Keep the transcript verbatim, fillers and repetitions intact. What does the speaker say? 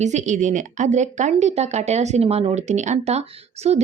Busy ಇದ್ದೀನಿ, ಆದರೆ ಖಂಡಿತ ಕಾಟೇರ ಸಿನಿಮಾ ನೋಡ್ತೀನಿ ಅಂತ ಸುದೀಪ್.